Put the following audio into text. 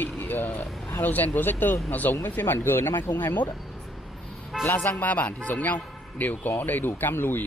Halogen projector, nó giống với phiên bản G năm 2021 ạ. La răng ba bản thì giống nhau, đều có đầy đủ cam lùi.